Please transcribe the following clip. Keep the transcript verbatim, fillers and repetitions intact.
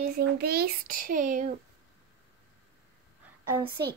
Using these two um,